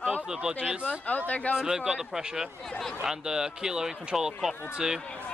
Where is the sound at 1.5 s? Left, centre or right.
Centre.